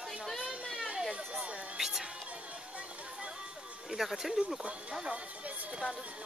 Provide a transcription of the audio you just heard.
Non. Il y a le 10. Putain. Il a raté le double ou quoi? Non, non, c'était pas un double.